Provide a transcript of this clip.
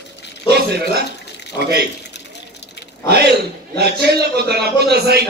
12, ¿verdad? Ok. A ver, la Chelo contra la Potra Zaina.